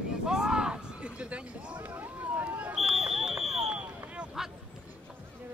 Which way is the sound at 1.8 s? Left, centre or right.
Right.